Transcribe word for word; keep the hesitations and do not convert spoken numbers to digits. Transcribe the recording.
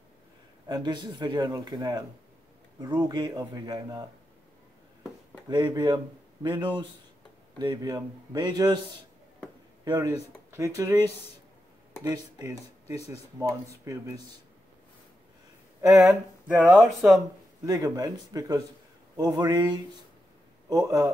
And this is vaginal canal, rugae of vagina, labium minus, labium majus. Here is clitoris. This is, this is mons pubis. And there are some ligaments because ovaries, uh,